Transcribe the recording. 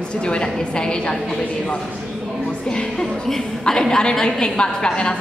To do it at this age, I'd probably be a lot more scared. I don't really think much back then. I was